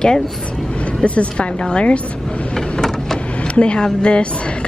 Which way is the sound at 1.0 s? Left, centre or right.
Left.